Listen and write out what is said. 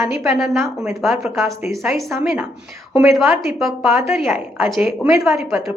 પેનલના ઉમેદવાર પ્રકાશ દેસાઈ સામેના ઉમેદવાર દીપક પાદરિયાએ આજે ઉમેદવારી પત્ર.